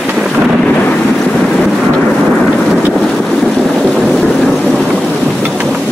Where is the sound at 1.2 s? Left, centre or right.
Centre.